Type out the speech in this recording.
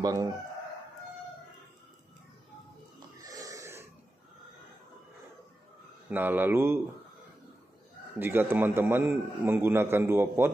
Nah, lalu jika teman-teman menggunakan dua pot,